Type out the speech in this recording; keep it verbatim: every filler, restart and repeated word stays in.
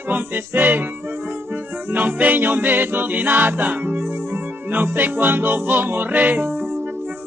Acontecer. Não tenho medo de nada, não sei quando vou morrer.